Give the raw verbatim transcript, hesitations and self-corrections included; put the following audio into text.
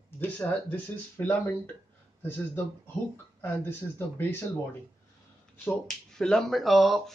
This, uh, this is filament, this is the hook, and this is the basal body. So filament, uh,